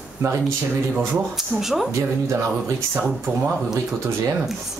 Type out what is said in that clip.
Marie-Michèle Mellet, bonjour. Bonjour. Bienvenue dans la rubrique Ça roule pour moi, rubrique Auto GM.